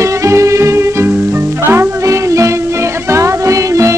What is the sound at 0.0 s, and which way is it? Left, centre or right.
Music, right.